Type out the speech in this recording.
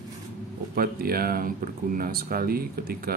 Obat yang berguna sekali ketika